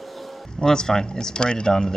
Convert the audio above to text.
Well, that's fine. It's braided onto